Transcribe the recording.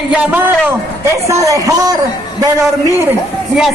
El llamado es a dejar de dormir y a